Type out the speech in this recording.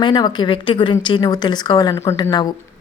ఒక వ్యక్తి గురించి నువ్వు తెలుసుకోవాలనుకుంటున్నావు.